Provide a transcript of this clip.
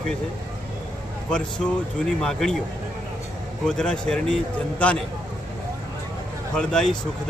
છે. વર્ષો જૂની માગણીઓ ગોધરા શહેરની જનતાને ફળદાયી, સુખદાયી.